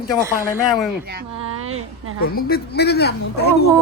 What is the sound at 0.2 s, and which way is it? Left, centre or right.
Speech, centre.